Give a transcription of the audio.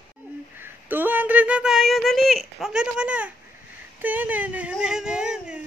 200 na tayo, dali. Magano ka na.